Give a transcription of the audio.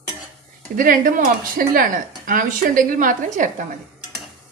ഇത് രണ്ടും ഓപ്ഷനിലാണ്, ആവശ്യമുണ്ടെങ്കിൽ മാത്രം ചേർത്താൽ മതി.